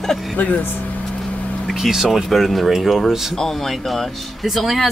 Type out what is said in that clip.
Look at this. The key's so much better than the Range Rovers. Oh my gosh. This only has